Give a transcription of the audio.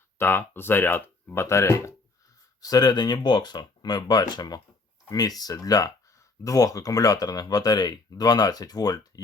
Та заряд батареї. Всередині боксу ми бачимо місце для двох акумуляторних батарей 12 вольт.